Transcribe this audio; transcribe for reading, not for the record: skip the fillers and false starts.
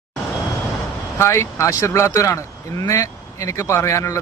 Hi, Hashir ബ്ലാത്തൂരാണ്. ഇന്ന് എനിക്ക് പറയാനുള്ളത്